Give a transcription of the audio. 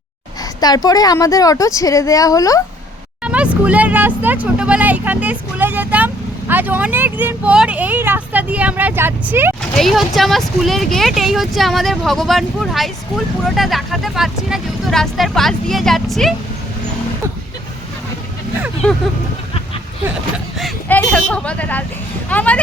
তারপরে আমাদের অটো ছেড়ে দেওয়া হলো। আমার স্কুলের রাস্তা, ছোটবেলায় এখান দিয়ে স্কুলে যেতাম। আজ অনেক দিন পর এই রাস্তা দিয়ে আমরা যাচ্ছি। এই হচ্ছে আমার স্কুলের গেট, এই হচ্ছে আমাদের ভগবানপুর হাই স্কুল। পুরোটা দেখাতে পারছি না যেহেতু রাস্তার পাশ দিয়ে যাচ্ছি। এই দেখো আমাদের।